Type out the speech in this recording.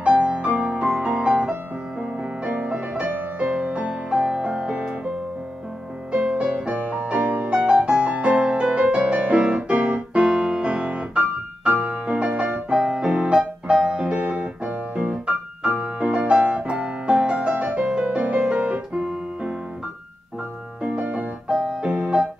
(no speech)